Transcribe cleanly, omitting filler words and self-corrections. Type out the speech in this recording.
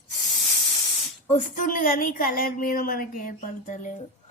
వస్తుంది కానీ కలర్ మీద మనకి ఏం పంతలేదు.